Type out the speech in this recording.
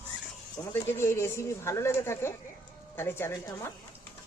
তোমাদের যদি এই রেসিপি ভালো লেগে থাকে তাহলে চ্যানেলটা আমার।